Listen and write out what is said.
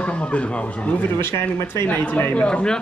We hoeven er waarschijnlijk maar 2 mee te nemen. Ja.